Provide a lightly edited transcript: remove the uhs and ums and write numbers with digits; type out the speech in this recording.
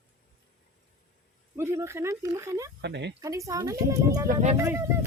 มือพี่มือคันนั้นพี่มือคันนั้น คันไหน คันที่สองนั่น ยังแรงเลย